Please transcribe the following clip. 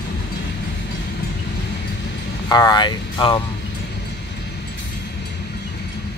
Alright.